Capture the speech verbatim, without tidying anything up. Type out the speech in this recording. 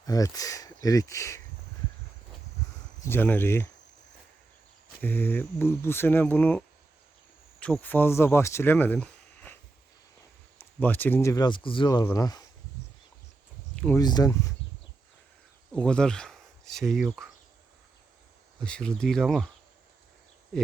Evet, erik. Can eriği. Ee, bu, bu sene bunu çok fazla bahçelemedim. Bahçeleyince biraz kızıyorlar bana. O yüzden o kadar şey yok. Aşırı değil ama.